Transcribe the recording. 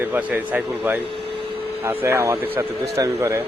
পাশে সাইফুল ভাই আছে, আমাদের সাথে দুষ্টামি করে।